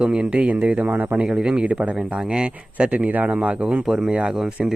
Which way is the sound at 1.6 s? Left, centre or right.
Right.